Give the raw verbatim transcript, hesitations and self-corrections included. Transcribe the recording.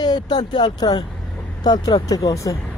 E tante altre, tante altre cose.